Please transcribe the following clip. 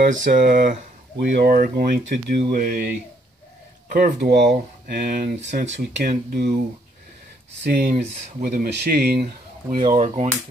Because we are going to do a curved wall, and since we can't do seams with a machine, we are going to